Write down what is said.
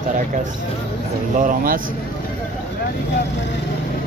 ترک است، گلدار هم است.